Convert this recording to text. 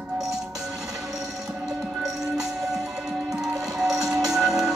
(no speech)